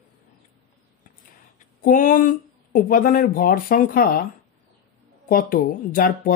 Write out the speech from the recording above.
কোন উপাদানের ভর সংখ্যা কত যার